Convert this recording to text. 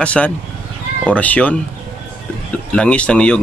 Kalakasan, orasyon, langis ng niyog.